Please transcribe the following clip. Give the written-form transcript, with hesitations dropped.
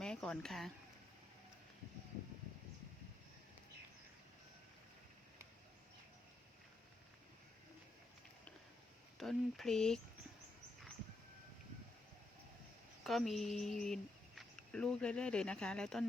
ม่ก่อนค่ะ ต้นพริก ก็มี ลูกเรื่อยๆเลยนะคะ และต้น